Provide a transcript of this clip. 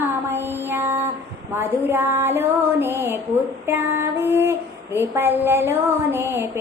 Ramayya. మధురాలోనే పుట్టావే, రేపల్లెలోనే.